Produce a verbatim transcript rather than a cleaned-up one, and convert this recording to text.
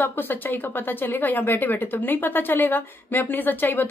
आपको सच्चाई का पता चलेगा, यहाँ बैठे बैठे तो नहीं पता चलेगा। मैं अपनी सच्चाई बता।